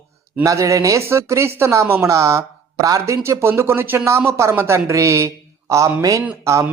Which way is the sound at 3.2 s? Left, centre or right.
Right.